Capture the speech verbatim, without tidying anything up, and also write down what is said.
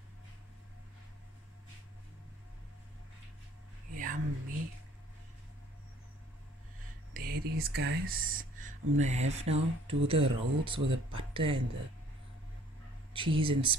Yummy. There it is, guys. I'm gonna have now do the rolls with the butter and the cheese and